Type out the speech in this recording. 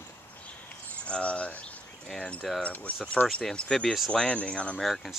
And was the first amphibious landing on American